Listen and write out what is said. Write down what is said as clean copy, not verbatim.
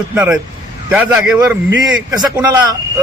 सुटणार आहेत. त्या जागेवर मी कसा कुणाला?